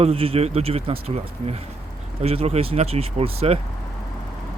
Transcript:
Do 19 lat, nie? Także trochę jest inaczej niż w Polsce.